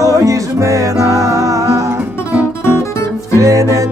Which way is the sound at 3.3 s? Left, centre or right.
Right.